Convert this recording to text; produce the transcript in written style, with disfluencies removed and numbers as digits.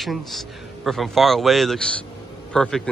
But from far away, it looks perfect.